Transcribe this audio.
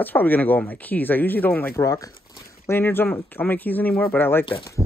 That's probably going to go on my keys. I usually don't like rock lanyards on my keys anymore, but I like that.